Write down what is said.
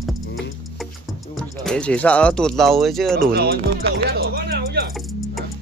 Thế chỉ sợ nó tụt dầu ấy chứ đủ.